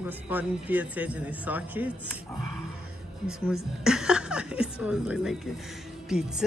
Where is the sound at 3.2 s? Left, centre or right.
Centre.